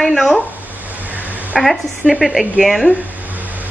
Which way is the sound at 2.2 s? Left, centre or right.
Centre.